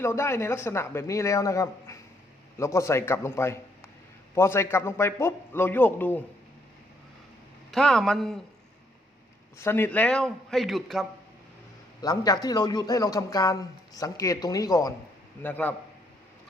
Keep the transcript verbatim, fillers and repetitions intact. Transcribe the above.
เราได้ในลักษณะแบบนี้แล้วนะครับ เราก็ใส่กลับลงไป พอใส่กลับลงไปปุ๊บเราโยกดู ถ้ามันสนิทแล้วให้หยุดครับ หลังจากที่เราหยุดให้เราทำการสังเกตตรงนี้ก่อนนะครับ